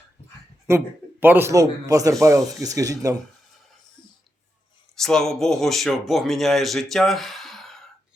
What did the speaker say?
Ну, пару слов, пастор Павел, скажіть нам. Слава Богу, що Бог міняє життя.